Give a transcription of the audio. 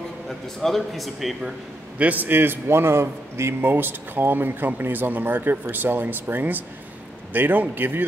At this other piece of paper, this is one of the most common companies on the market for selling springs. They don't give you